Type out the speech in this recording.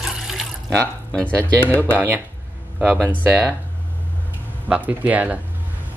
Đó, mình sẽ chế nước vào nha. Và mình sẽ bật bếp ga lên.